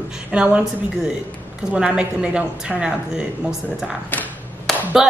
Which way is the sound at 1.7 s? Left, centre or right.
Centre.